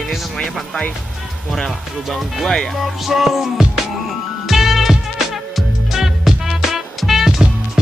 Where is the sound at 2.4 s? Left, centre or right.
Centre.